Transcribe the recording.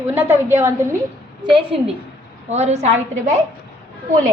ఉన్నత విద్యావంతుల్ని చేసింది. ఓరు? సావిత్రిబాయి పూలే.